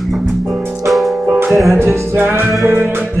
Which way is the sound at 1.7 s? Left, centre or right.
Right.